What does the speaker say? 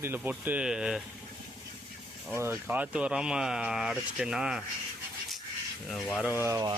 போட்டு காற்று வராமல் அடைச்சிட்டேன்னா வர.